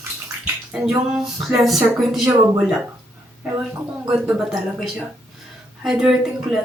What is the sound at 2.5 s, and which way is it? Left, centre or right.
Speech, centre.